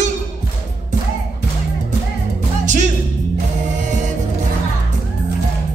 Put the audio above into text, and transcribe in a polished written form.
진.